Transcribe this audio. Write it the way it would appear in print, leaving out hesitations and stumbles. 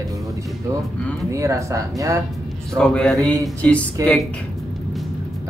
Dulu di situ. Ini rasanya strawberry cheesecake.